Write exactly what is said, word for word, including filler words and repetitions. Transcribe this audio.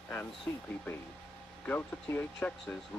And C P B. Go to T H X's.